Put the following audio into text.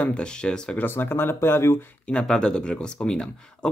Też się swego czasu na kanale pojawił i naprawdę dobrze go wspominam.